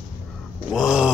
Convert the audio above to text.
Whoa.